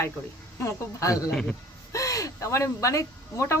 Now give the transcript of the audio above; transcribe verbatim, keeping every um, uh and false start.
করি, আমার খুব ভালো লাগে। মানে মানে মোটামুটি।